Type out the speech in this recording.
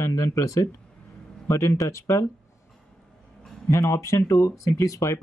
and then press it. But in TouchPal, you have an option to simply swipe